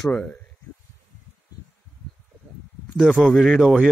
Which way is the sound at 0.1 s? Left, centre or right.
Centre.